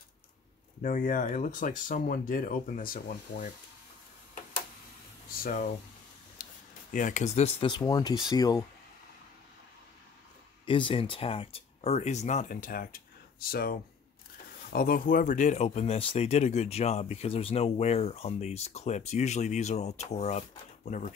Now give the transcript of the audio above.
No, yeah, it looks like someone did open this at one point. So, yeah, because this warranty seal is intact, or is not intact. So, although whoever did open this, they did a good job because there's no wear on these clips. Usually these are all tore up whenever